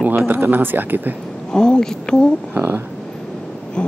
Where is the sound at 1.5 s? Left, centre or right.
Centre.